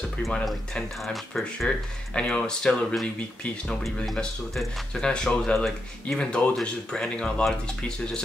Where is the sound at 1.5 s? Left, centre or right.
Centre.